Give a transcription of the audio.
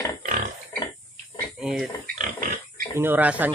Inurasan.